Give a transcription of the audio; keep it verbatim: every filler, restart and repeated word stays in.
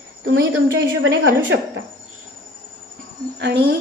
तुम्ही तुमच्या हिशोबाने घालू शकता. आणि.